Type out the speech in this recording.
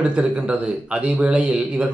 எடுத்திருக்கின்றது. அதே வேளையில் இவர்கள்.